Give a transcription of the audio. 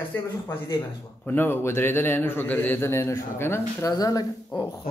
شو خپاسېدی به نه شوه. خو نه ودرېدلی نه شو، ګرځېدلی نه شو که نه؟ راځه لږه. او.